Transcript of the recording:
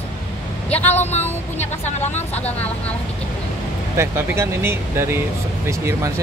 Ya kalau mau punya pasangan lama harus agak ngalah-ngalah dikit. Teh, tapi kan ini dari Rizky Irmansyah.